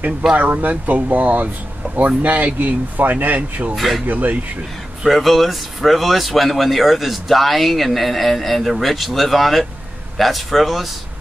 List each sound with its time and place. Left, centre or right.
0.4 s speech: right
3.7 s speech: centre
4.1 s speech: right
5.0 s speech: centre